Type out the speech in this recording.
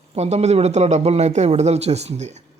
19 విడతల డబ్బులను అయితే విడుదల చేసింది.